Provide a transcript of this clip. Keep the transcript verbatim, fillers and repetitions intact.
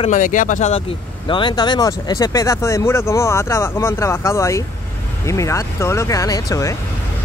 De qué ha pasado aquí. De momento vemos ese pedazo de muro, cómo, ha cómo han trabajado ahí. Y mirad todo lo que han hecho, ¿eh?